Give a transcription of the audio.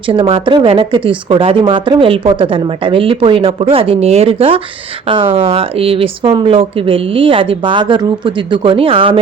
మాత్రం వెనక్కి తీసుకోడు, అది మాత్రం వెళ్ళిపోతుంది అనమాట. వెళ్ళిపోయినప్పుడు అది నేరుగా ఈ విశ్వంలోకి వెళ్ళి అది బాగా రూపుదిద్దుకొని ఆమె.